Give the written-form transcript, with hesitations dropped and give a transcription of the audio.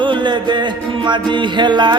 তুলে দে মাঝি হেলা।